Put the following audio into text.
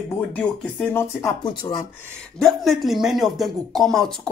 Igboho dey okay, say nothing happen to am, definitely many of them go come out to.